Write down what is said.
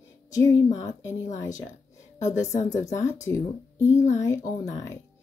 Jerimoth, and Elijah. Of the sons of Zattu, Elionai.